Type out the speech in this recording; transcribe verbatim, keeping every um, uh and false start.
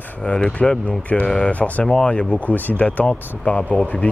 Le club, donc euh, forcément il y a beaucoup aussi d'attentes par rapport au public.